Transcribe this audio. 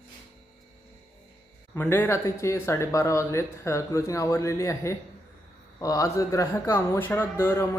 मंडळी, रात्रीचे 12:30 वाजलेत. क्लोजिंग आवरलेली आहे. आज ग्राहक अमावस्याला दर.